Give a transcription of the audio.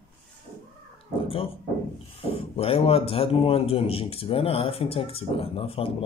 D'accord. وعوض هاد moins 2 نجي نكتب أنا، عارفين تنكتبها هنا في هاد.